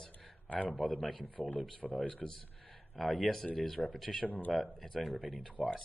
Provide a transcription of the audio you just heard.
I haven't bothered making for loops for those because yes, it is repetition, but it's only repeating twice.